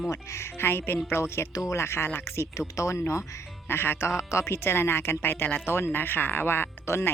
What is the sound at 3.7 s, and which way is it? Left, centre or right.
Speech, left.